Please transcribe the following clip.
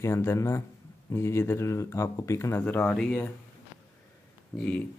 के अंदर ना, ये जिधर आपको पिक नज़र आ रही है जी।